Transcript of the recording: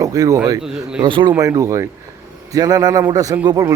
કર્યો હોય, રસોડું માંડ્યું હોય, ત્યાંના નાના મોટા સંઘો પણ.